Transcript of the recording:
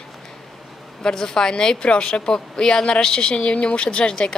Bardzo fajne i proszę, bo ja nareszcie się nie muszę drzeć tej.